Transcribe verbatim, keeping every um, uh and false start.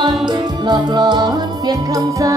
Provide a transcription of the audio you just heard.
หลอกหลอนเปลี่ยนคำสา